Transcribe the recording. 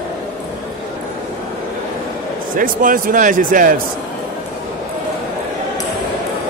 6 points to 9, she serves.